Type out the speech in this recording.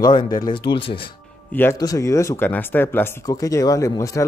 A venderles dulces. Y acto seguido de su canasta de plástico que lleva le muestra a